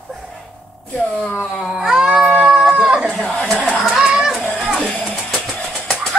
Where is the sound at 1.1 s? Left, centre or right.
Centre.